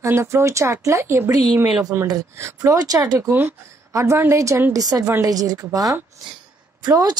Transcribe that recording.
அந்த ஃப்ளோ சார்ட்டில் எப்படி இமெயில் ஓப்பன் பண்ணுறது? ஃப்ளோ சார்ட்டுக்கும் advantage and disadvantage இருக்குப்பா. ஃப்ளோ.